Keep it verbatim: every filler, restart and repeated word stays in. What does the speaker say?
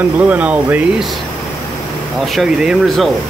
Bluing all these. I'll show you the end result.